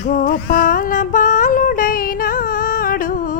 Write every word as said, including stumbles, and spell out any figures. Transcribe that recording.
Gopala బాలుడైనాడు.